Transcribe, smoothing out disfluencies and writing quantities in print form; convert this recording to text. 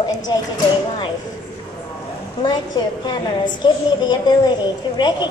In day-to-day life. My two cameras give me the ability to recognize.